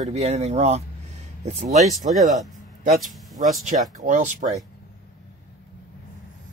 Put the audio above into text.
To be anything wrong. It's laced. Look at that. That's RustCheck oil spray.